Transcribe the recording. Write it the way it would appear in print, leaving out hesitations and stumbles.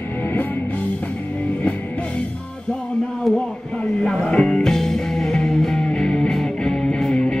Gonna walk a lavar.